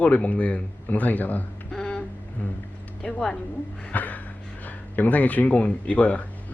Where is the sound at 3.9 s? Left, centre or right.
Left.